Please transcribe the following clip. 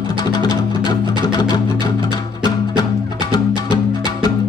(no speech)